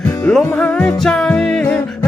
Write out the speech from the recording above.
ลมหายใจ